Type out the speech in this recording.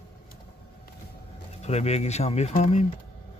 Пробегишам мефаҳмем.